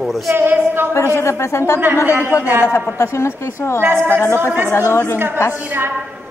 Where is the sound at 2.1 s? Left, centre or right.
Right.